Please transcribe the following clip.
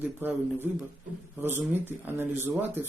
Правильний вибір, розуміти, аналізувати.